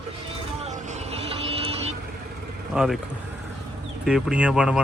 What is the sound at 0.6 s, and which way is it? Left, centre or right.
Vehicle, right.